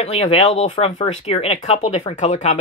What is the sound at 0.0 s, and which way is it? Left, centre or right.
Speech, left.